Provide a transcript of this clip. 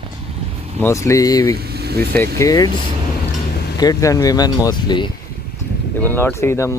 Mostly we say kids and women mostly. You will not see them.